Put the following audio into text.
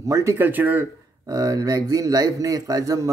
Multicultural magazine life ने क़ायद।